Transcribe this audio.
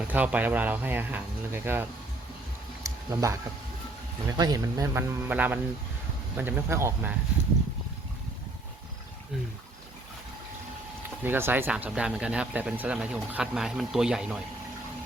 มันเข้าไปแล้วเวลาเราให้อาหารอะไรก็ ลำบากครับ มันไม่ค่อยเห็นมันเวลามันจะไม่ค่อยออกมา นี่ก็ไซส์3 สัปดาห์เหมือนกันนะครับ แต่เป็นไซส์3สัปดาห์ที่ผมคัดมาให้มันตัวใหญ่หน่อย